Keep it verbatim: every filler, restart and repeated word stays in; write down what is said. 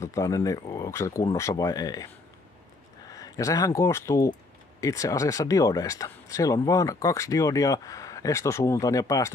Tota, niin, niin onko se kunnossa vai ei. Ja sehän koostuu itse asiassa diodeista. Siellä on vaan kaksi diodia estosuuntaan ja päästö.